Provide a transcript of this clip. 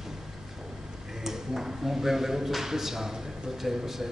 E un benvenuto speciale lo tengo sempre.